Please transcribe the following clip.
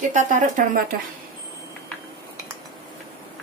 Kita taruh dalam wadah.